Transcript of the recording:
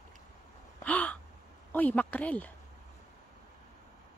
Oy, mackerel.